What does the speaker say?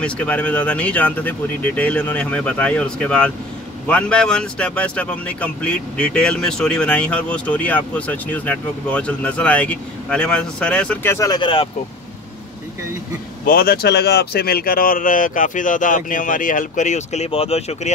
इसके बारे में ज़्यादा नहीं जानते थे, पूरी डिटेल इन्होंने हमें बताई और उसके बाद one by one step by step हमने कंप्लीट डिटेल में स्टोरी बनाई है और वो स्टोरी आपको सच न्यूज़ नेटवर्क पर बहुत जल्द नजर आएगी। पहले हमारे साथ सर है, सर कैसा लग रहा है आपको? ठीक है जी, बहुत अच्छा लगा आपसे मिलकर और काफ़ी ज़्यादा आपने हमारी हेल्प करी, उसके लिए बहुत बहुत शुक्रिया।